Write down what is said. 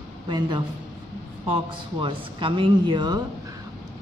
When the fox was coming here,